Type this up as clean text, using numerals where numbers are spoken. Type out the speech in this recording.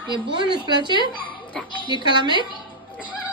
E bun? Îți place? Da. E ca la Mac?